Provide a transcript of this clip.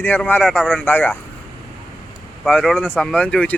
എഞ്ചിനീയർമാരായിട്ട് അവിടെ ഉണ്ടാകുക. അപ്പോൾ അവരോടൊന്ന് സമ്മതം ചോദിച്ചിട്ട്.